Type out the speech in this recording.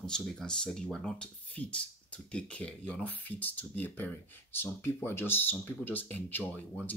So they can say you are not fit to take care. You are not fit to be a parent. Some people just enjoy wanting.